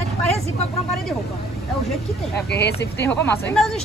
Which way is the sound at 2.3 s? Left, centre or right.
Left.